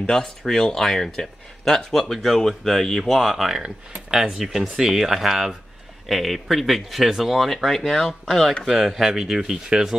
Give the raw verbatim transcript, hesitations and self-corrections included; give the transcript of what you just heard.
Industrial iron tip. That's what would go with the Yihua iron. As you can see, I have a pretty big chisel on it right now. I like the heavy-duty chisel.